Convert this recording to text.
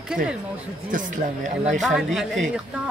كل الموجودين. تسلمي، الله يخليكي.